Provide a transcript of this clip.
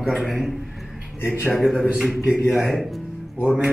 कर रहे हैं। एक शागिर्द अभी सीख के गया है और मैं।